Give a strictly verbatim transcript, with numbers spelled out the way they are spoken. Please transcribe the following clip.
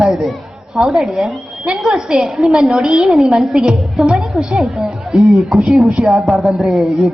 ಇದೆ. ಹೌದಾ ಡಿಯರ್? ನನ್ಗೂ ಅಷ್ಟೇ, ನಿಮ್ಮನ್ನ ನೋಡಿ ನನಗೆ ಮನಸ್ಸಿಗೆ ತುಂಬಾನೇ ಖುಷಿ ಆಯ್ತು. ಈ ಖುಷಿ ಖುಷಿ ಆಗ್ಬಾರ್ದಂದ್ರೆ ಈ.